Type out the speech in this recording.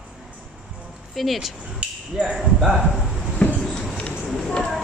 Finish. Yeah, done.